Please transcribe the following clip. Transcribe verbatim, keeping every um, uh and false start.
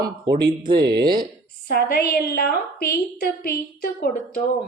பொடித்து. சதையெல்லாம் பிய்த்துப் பிய்த்துக் கொடுத்தோம்.